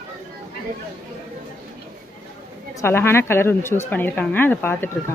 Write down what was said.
So அழகான colour ஒன்று choose பண்ணியிருக்காங்க, அதை பார்த்துட்டு இருக்காங்க.